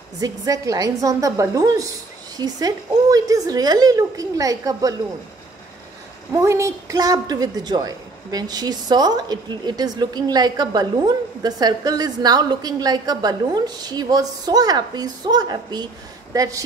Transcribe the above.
Zigzag lines on the balloons. She said, "Oh, it is really looking like a balloon." Mohini clapped with joy. When she saw it, it is looking like a balloon, the circle is now looking like a balloon. She was so happy, so happy that she